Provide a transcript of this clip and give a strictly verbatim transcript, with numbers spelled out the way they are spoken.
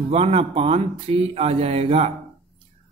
One upon three आ जाएगा।